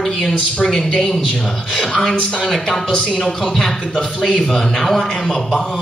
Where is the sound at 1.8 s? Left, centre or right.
Centre.